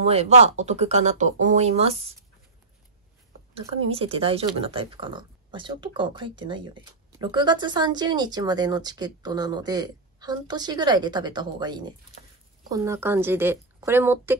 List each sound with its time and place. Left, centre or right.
0.0 s speech: right
3.5 s speech: centre